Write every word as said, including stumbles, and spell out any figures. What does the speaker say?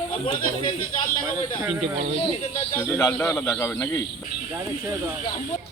তিনটে বড় হয়েছে। শেষে জালটা দেখাবেন নাকি?